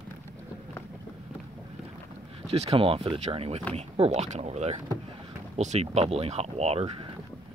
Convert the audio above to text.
Just come along for the journey with me. We're walking over there. We'll see bubbling hot water.